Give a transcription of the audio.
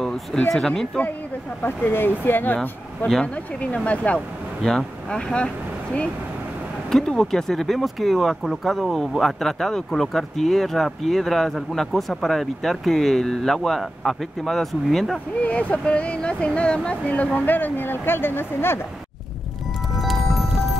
El cerramiento? Se ha ido esa parte de ahí, sí, anoche, porque anoche vino más el agua. Ya. Ajá, sí. ¿Qué tuvo que hacer? Vemos que ha tratado de colocar tierra, piedras, alguna cosa para evitar que el agua afecte más a su vivienda. Sí, eso, pero de ahí no hacen nada más, ni los bomberos ni el alcalde no hacen nada.